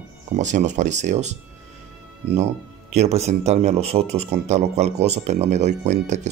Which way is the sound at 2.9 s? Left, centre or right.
Right.